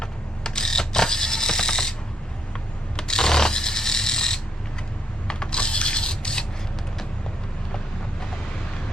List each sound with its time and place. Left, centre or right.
0.0 s mechanisms: left
2.9 s a sound: left
5.3 s mechanisms: left